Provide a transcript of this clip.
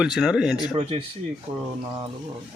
కూల్చినారు ఏంటి? ఇప్పుడు వచ్చేసి 4.